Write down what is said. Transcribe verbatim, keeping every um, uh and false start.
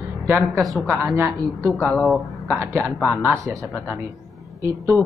Dan kesukaannya itu kalau keadaan panas ya sahabat tani, itu.